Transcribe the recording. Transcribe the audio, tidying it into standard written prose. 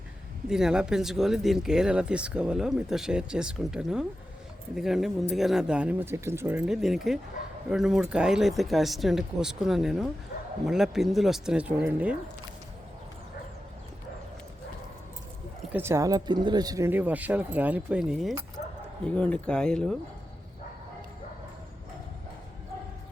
దీన్ని ఎలా పెంచుకోవాలి, దీని కేర్ ఎలా తీసుకోవాలో మీతో షేర్ చేసుకుంటాను. ఎందుకంటే ముందుగా నా దానిమ్మ చెట్టుని చూడండి. దీనికి 2-3 కాయలు అయితే కాసినాయండి, కోసుకున్నాను నేను. మళ్ళీ పిందులు వస్తున్నాయి చూడండి. ఇంకా చాలా పిందులు వచ్చినాయండి, వర్షాలకు రాలిపోయినాయి. ఇదిగోండి కాయలు.